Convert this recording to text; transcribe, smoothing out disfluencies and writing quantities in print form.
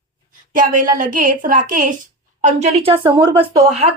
त्यावेळेला लगेच राकेश अंजलीच्या समोर बसतो, हात.